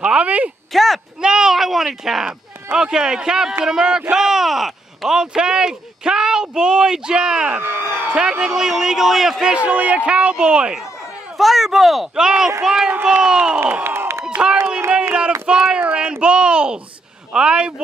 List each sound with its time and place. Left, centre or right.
0.0 s a sound: right
0.7 s speech: centre
1.2 s speech: centre
7.6 s a sound: left
8.1 s speech: centre
9.7 s speech: right
11.3 s speech: centre
12.2 s speech: centre
12.8 s speech: right
13.2 s speech: centre
13.8 s a sound: right
14.3 s speech: centre